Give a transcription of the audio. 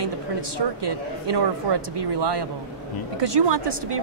The printed circuit in order for it to be reliable. Because you want this to be